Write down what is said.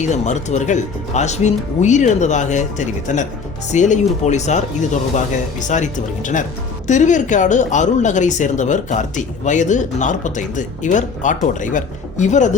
மருத்துவர்கள் அஸ்வின் உயிரிழந்ததாக தெரிவித்தனர். சேலையூர் போலீசார் இது தொடர்பாக விசாரித்து வருகின்றனர். திருவேற்காடு அருள் நகரை சேர்ந்தவர் கார்த்தி, வயது 45. இவர் ஆட்டோ டிரைவர். இவரது